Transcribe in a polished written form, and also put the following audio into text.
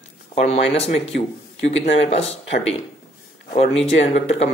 और माइनस में Q, Q कितना है मेरे पास 13, और नीचे एन वेक्टर का।